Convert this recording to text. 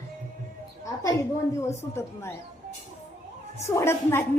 आता ही 2 दिवस सुटत नाही, सोडत नाही.